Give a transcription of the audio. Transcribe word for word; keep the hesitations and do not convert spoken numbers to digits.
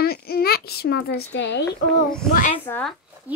Next Mother's Day or whatever.